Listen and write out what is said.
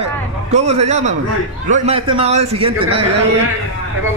¿Cómo se llama, man? Roy, mae, este mae va de siguiente, mae.